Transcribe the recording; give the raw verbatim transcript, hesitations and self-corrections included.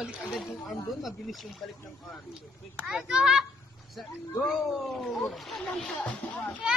Balik agad yung arm doon, mabilis yung balik ng arm. So, quick, set, go!